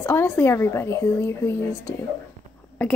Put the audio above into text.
It's honestly everybody who you just do.